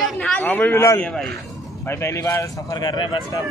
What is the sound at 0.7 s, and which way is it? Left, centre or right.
A man's voice, left.